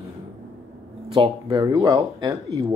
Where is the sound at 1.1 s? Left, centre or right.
Centre.